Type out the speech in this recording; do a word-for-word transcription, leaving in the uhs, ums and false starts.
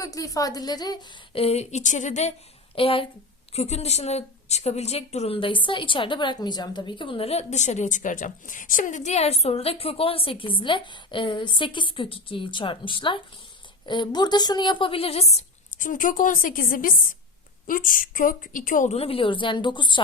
Köklü ifadeleri e, içeride eğer kökün dışına çıkabilecek durumdaysa içeride bırakmayacağım tabii ki. Bunları dışarıya çıkaracağım. Şimdi diğer soruda kök on sekiz ile e, sekiz kök ikiyi çarpmışlar. E, burada şunu yapabiliriz. Şimdi kök on sekizi biz üç kök iki olduğunu biliyoruz. Yani dokuz.